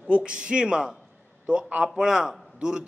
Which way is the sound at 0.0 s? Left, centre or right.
Right.